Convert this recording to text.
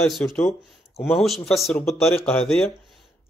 Surtout وماهوش مفسره بالطريقة هذه.